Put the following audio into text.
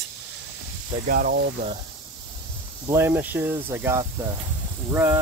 They got all the blemishes, they got the rust.